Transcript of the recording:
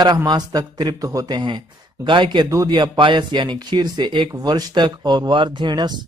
11 मास तक तृप्त होते हैं। गाय के दूध या पायस यानी खीर से 1 वर्ष तक और वार्धिणस।